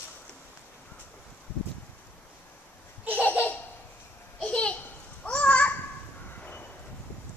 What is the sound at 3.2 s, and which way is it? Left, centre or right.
Laughter, left.